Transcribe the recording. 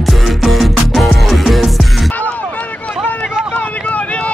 K-N-I-F-E.